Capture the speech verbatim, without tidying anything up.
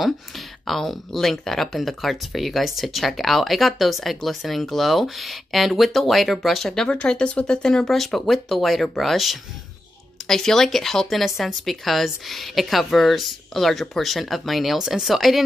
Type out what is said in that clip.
I'll link that up in the cards for you guys to check out. I got those at Glisten and Glow. And with the wider brush, I've never tried this with a thinner brush, but with the wider brush, I feel like it helped in a sense because it covers a larger portion of my nails. And so I didn't